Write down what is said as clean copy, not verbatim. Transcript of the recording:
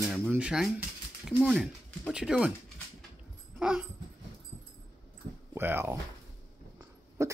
There, Moonshine. Good morning. What you doing? Huh? Well, what